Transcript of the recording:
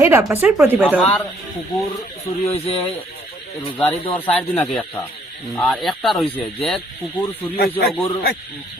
আব্বাসের প্রতিবেদন। আমার কুকুর চুরি হয়েছে রোজারি দেওয়ার 4 দিন আগে একটা, আর একটা রয়েছে যে কুকুর চুরি হয়েছে অগুর।